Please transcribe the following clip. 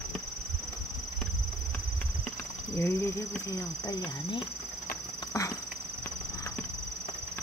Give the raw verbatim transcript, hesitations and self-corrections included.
열일 해보세요. 빨리 안 해?